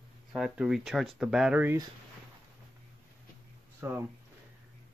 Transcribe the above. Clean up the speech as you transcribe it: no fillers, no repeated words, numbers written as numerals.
So I had to recharge the batteries. So.